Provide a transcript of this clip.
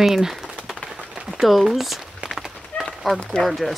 Those are gorgeous.